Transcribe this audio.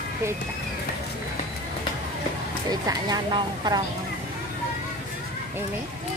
Becaknya nongkrong. Ini.